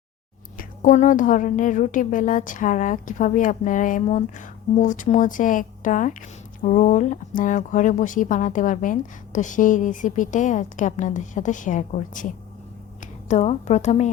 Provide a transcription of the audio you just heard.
কোনো ধরনের রুটি বেলা ছাড়া কিভাবে আপনারা এমন মুচমুচে একটা রোল আপনারা ঘরে বসেই বানাতে পারবেন, তো সেই রেসিপিটাই আজকে আপনাদের সাথে শেয়ার করছি। তো প্রথমে